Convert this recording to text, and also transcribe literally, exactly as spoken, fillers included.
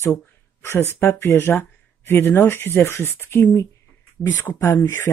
Przez papieża w jedności ze wszystkimi biskupami świata.